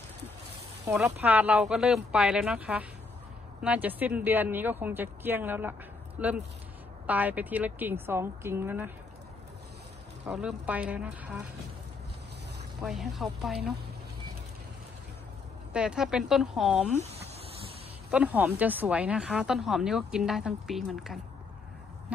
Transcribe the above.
โหระพาเราก็เริ่มไปแล้วนะคะ น่าจะสิ้นเดือนนี้ก็คงจะเกลี้ยงแล้วล่ะ เริ่มตายไปทีละกิ่งสองกิ่งแล้วนะ เขาเริ่มไปแล้วนะคะ ปล่อยให้เขาไปเนาะ แต่ถ้าเป็นต้นหอม ต้นหอมจะสวยนะคะ ต้นหอมนี่ก็กินได้ทั้งปีเหมือนกัน